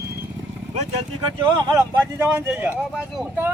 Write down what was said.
ભાઈ, જલ્દી કરજો હો, અમારે અંબાજી જવાનું છે યાર. બાજુ.